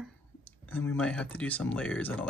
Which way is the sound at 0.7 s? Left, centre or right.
Centre.